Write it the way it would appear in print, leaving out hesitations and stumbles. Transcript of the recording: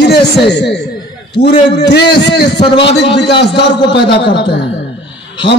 से पूरे देश के सर्वाधिक विकास दर को पैदा करते हैं। हम।